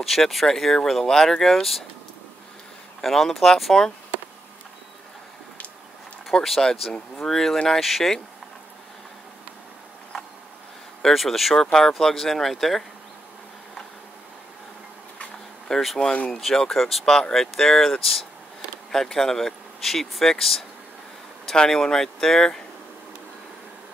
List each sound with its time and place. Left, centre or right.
0.0 s speech: centre
3.0 s speech: centre
6.3 s speech: centre
11.0 s speech: centre
15.7 s speech: centre
16.0 s speech: centre
16.3 s speech: centre